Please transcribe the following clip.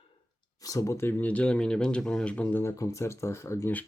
W sobotę i w niedzielę mnie nie będzie, ponieważ będę na koncertach Agnieszki.